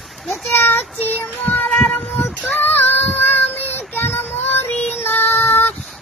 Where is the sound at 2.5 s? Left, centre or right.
Left.